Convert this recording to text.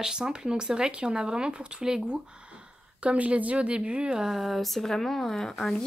Simple, donc c'est vrai qu'il y en a vraiment pour tous les goûts. Comme je l'ai dit au début, c'est vraiment un livre.